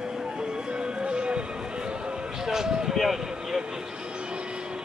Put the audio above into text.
Сейчас свяжем, я.